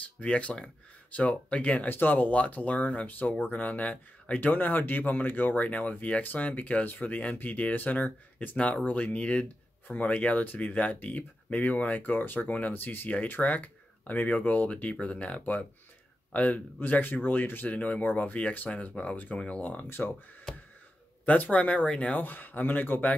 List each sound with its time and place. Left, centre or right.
0.2 s speech: left
1.9 s speech: left
21.3 s speech: left
22.1 s speech: left